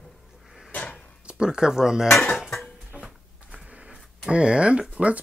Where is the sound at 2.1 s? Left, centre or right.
Centre.